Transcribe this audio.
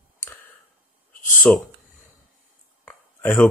So I hope.